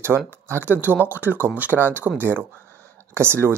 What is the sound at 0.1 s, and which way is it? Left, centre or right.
Speech, right.